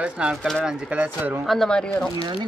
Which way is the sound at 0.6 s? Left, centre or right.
Centre.